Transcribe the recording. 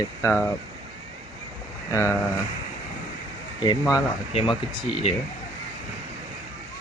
Set up kemah lah, kemah kecil je.